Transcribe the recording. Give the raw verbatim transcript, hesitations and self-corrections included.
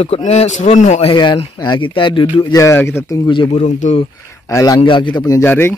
Takutnya seronok ya kan. Nah, kita duduk je, kita tunggu je burung tu uh, langgar kita punya jaring.